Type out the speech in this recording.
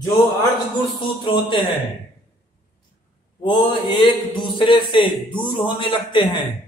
जो अर्धगुणसूत्र होते हैं वो एक दूसरे से दूर होने लगते हैं।